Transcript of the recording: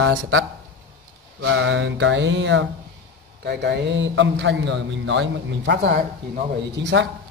Sẽ tắt. Và cái âm thanh rồi mình nói mình phát ra ấy, thì nó phải chính xác.